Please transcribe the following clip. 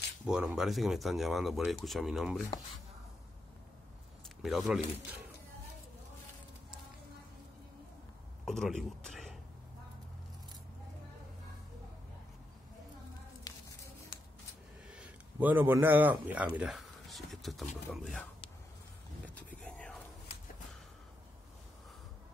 Bueno, me parece que me están llamando por ahí, escucha mi nombre. Mira, otro ligustre. Otro ligustre. Bueno, pues nada. Mira, mira. Sí, esto están brotando ya. Este pequeño.